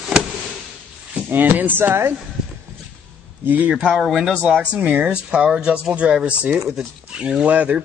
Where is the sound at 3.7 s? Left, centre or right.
Centre.